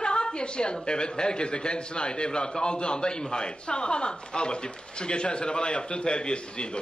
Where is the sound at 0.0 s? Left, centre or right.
Left.